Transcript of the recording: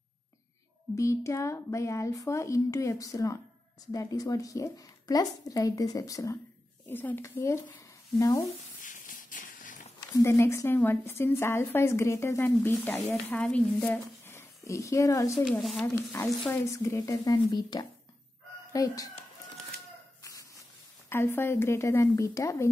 Beta by alpha into epsilon. So that is what here, plus write this epsilon. Is that clear? Now in the next line, what, since alpha is greater than beta, you are having in the here also you are having alpha is greater than beta, right? Alpha is greater than beta. When